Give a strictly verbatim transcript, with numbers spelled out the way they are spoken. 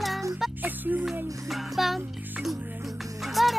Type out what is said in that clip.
S U L U. Bum.